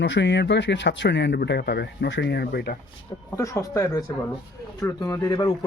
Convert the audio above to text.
999 টাকা, সেখানে 799 টাকা পাবে। 999টা তো কত সস্তায় রয়েছে বলো। চলো তোমাদের এবার উপর।